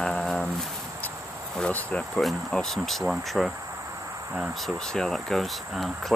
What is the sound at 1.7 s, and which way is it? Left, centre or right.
Speech, left.